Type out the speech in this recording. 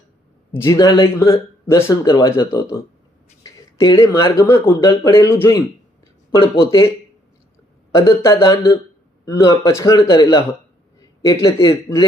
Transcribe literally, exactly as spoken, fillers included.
જિનાલયમાં દર્શન કરવા જતો હતો. તેણે માર્ગમાં કુંડલ પડેલું જોયું, પણ પોતે અદત્તાદાનના પચખાણ કરેલા હોય એટલે તેને.